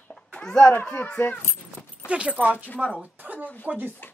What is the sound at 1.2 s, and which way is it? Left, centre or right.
Speech, left.